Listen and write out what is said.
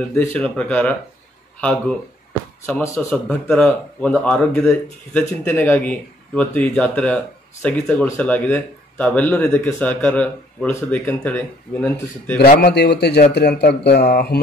ನಿರ್ದೇಶನ ಪ್ರಕಾರ ಹಾಗೂ ಸಮಸ್ತ ಸದ್ಭಕ್ತರ ಒಂದು ಆರೋಗ್ಯದ ಹಿತಚಿಂತನೆಗಾಗಿ ಇವತ್ತು ಈ ಜಾತ್ರೆ ಸ್ಥಗಿತಗೊಳಿಸಲಾಗಿದೆ. ತಾವೆಲ್ಲರೂ ಇದಕ್ಕೆ ಸಹಕಾರಗೊಳಿಸಬೇಕಂತೇಳಿ ವಿನಂತಿಸುತ್ತೇವೆ. ಗ್ರಾಮ ದೇವತೆ ಜಾತ್ರೆ ಅಂತ.